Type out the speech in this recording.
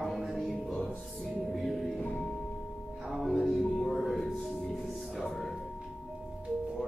How many books we read, how many words we discover.